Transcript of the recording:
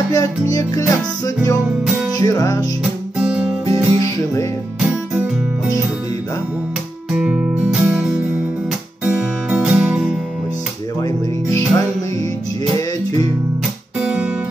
Опять мне клясться днем вчерашним, бери шинель, пошли домой. Мы все войны шальные дети.